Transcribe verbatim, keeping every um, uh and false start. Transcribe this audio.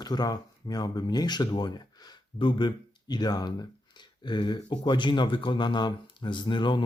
Która miałaby mniejsze dłonie, byłby idealny. Okładzina wykonana z nylonu.